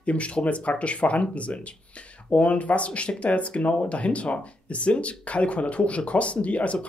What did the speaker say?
im Stromnetz praktisch vorhanden sind. Und was steckt da jetzt genau dahinter? Es sind kalkulatorische Kosten, die also